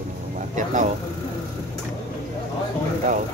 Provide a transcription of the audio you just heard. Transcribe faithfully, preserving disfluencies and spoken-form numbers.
Umakyat na oh. Ganda oh.